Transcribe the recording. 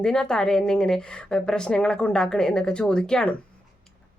എന്തിനാ താര എന്നെ ഇങ്ങനെ പ്രശ്നങ്ങളൊക്കെ ഉണ്ടാക്കണേ എന്നൊക്കെ ചോദിക്കുകയാണ്.